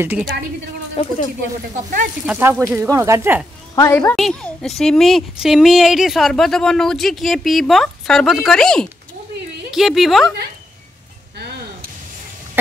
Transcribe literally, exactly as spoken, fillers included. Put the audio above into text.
ଟିକେ ଥାଉ, ପୋଛିଦେବି। କ'ଣ ଗାଡ଼ିଟା? ହଁ, ଏଇ ବା ସିମି ସିମି ଏଇଠି ସରବତ ବନଉଛି। କିଏ ପିଇବ? ସରବତ କରି କିଏ ପିଇବ?